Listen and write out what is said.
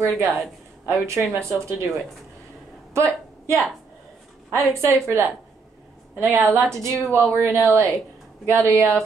To God, I would train myself to do it. But yeah, I'm excited for that. And I got a lot to do while we're in LA. We got a